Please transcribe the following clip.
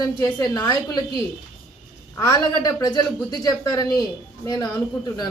చేసే నాయకులకి ఆళ్లగడ్డ ప్రజలు బుద్ధి చెప్తారని నేను అనుకుంటున్నాను.